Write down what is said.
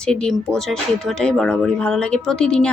ডিম পোচ আর সিদ্ধটাই বরাবরই ভালো লাগে। প্রতিদিনই।